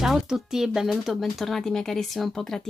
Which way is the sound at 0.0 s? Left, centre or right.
Centre.